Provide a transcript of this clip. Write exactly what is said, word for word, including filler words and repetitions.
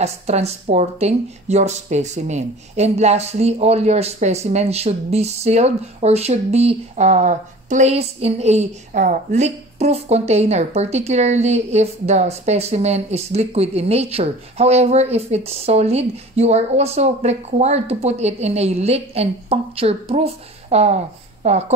As transporting your specimen. And lastly, all your specimens should be sealed or should be uh, placed in a uh, leak-proof container, particularly if the specimen is liquid in nature. However, if it's solid, you are also required to put it in a leak and puncture-proof uh, uh,